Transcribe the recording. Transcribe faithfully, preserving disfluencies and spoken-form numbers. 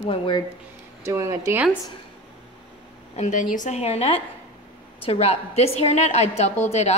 When we're doing a dance. And then use a hairnet to wrap. This hairnet, I doubled it up.